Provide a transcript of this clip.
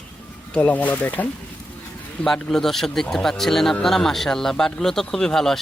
তলামলা দেখান। বাটগুলো দর্শক দেখতে পাচ্ছিলেন আপনারা, মাশাআল্লাহ বাটগুলো তো খুবই ভালো।